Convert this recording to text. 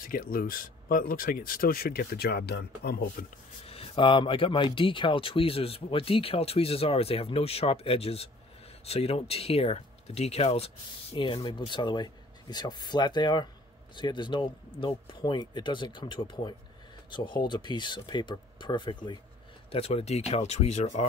To get loose, but it looks like it still should get the job done. I'm hoping. I got my decal tweezers. What decal tweezers are is they have no sharp edges, so you don't tear the decals. And let me move this out of the way. You see how flat they are? See, there's no point. It doesn't come to a point. So it holds a piece of paper perfectly. That's what a decal tweezer are.